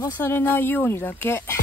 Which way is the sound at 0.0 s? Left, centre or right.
Centre.